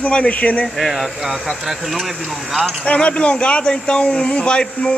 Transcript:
Não vai mexer, né? É, a catraca não é bilongada. É, não é bilongada, então não vai.